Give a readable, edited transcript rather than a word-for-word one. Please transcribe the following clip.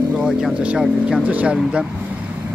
Bura Gəncə şəhəridir. Gəncə şəhərində.